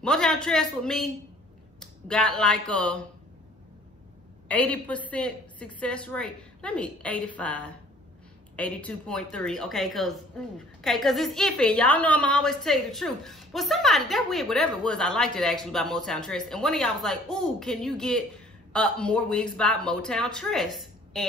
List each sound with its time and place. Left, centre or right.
0.0 s a woman's voice: centre
4.5 s a woman's voice: centre